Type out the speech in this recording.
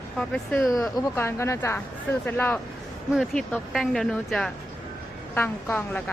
ขอไปซื้ออุปกรณ์ก่อนนะจ๊ะซื้อเสร็จแล้วมือที่ตกแต่งเดี๋ยวหนูจะ ตั้งกล้องแล้วก็